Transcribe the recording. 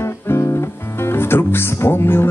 Вдруг вспомнила.